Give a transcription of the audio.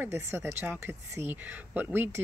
This so that y'all could see what we do.